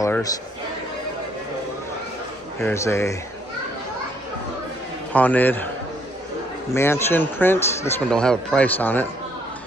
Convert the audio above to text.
Here's a haunted mansion print. This one don't have a price on it.